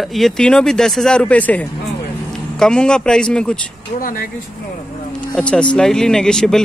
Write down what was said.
ये तीनों भी 10,000 रुपये से है। कम होगा प्राइस में कुछ? थोड़ा नेगोशिएबल। अच्छा, स्लाइटली नेगोशिएबल।